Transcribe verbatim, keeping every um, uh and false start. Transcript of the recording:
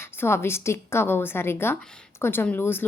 So అవి stick అవ్వవు సరిగ్గా, కొంచెం లూజ్.